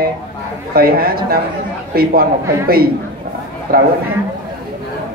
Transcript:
សីហាឆ្នាំ2022ត្រូវណា។